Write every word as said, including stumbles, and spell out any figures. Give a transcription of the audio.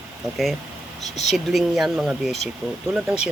Okay? Seedling yan, mga beshi ko. Tulad ng